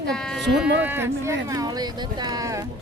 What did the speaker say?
ศูนย์หมดเต็มแม่ มาเอาเลยเด้อจ้า